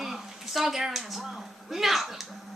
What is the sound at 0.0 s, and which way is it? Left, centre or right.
Speech, centre.